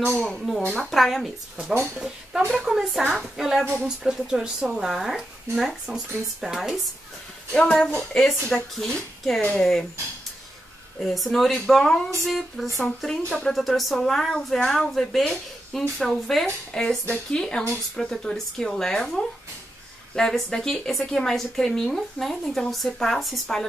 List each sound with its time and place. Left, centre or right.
0.2 s a woman's voice: centre
7.5 s a woman's voice: centre
11.0 s a woman's voice: centre